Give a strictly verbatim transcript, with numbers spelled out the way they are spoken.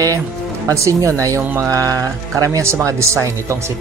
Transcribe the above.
Eh, pansin nyo na yung mga karamihan sa mga design nitong si